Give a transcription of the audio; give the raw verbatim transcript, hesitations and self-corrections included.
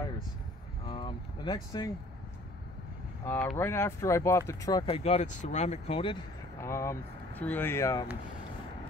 Tires. Um, the next thing, uh, right after I bought the truck, I got it ceramic coated um, through a um,